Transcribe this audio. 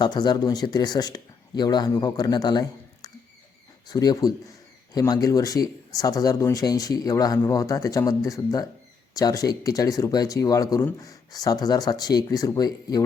7263 एवढा हमीभाव करण्यात आला आहे. सूर्यफूल हे मागील वर्षी 7280 एवढा हमीभाव होता, त्याच्यामध्ये सुद्धा 441 रुपयाची वाढ करून 7721 रुपये एवढा.